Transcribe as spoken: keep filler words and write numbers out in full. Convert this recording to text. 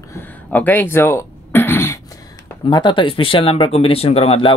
Okay, so mata to special number combination karong adlaw.